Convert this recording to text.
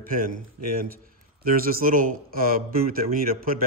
Pin, and there's this little boot that we need to put back.